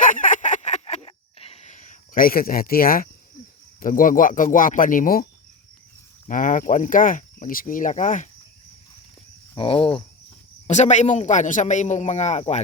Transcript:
Kay ka ate ha. Kagwagwa kagwapa nimo. Makakuan ka, mag-eskwela ka. Oo. Unsa may imong kuan? Unsa may imong mga kuan?